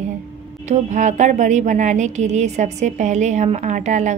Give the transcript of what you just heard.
हैं। तो भाकर बड़ी बनाने के लिए सबसे पहले हम आटा लगा।